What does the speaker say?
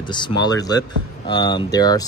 The smaller lip, there are